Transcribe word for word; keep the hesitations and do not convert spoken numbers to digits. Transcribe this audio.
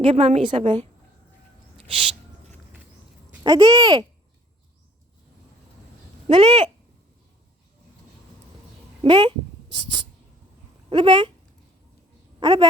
Give mommy isa, be. Shh! Adi! Dali! Be! Shh, shh. Ano be? Ano be?